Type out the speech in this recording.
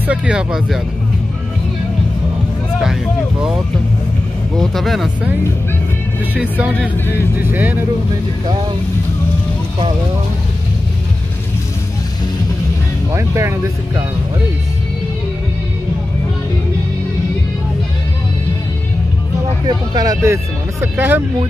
Isso aqui, rapaziada. Os carrinhos aqui em volta. Gol, tá vendo? Sem distinção de gênero, nem de carro, de balão. Olha a interna desse carro, olha isso. Falar o que pra um cara desse, mano? Esse carro é muito